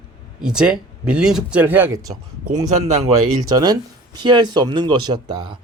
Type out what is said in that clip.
이제 밀린 숙제를 해야겠죠. 공산당과의 일전은 피할 수 없는 것이었다.